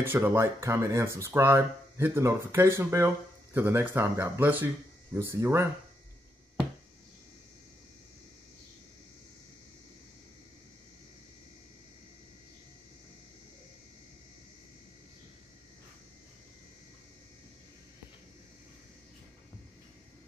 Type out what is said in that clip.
Make sure to like, comment, and subscribe. Hit the notification bell. Till the next time, God bless you. We'll see you around.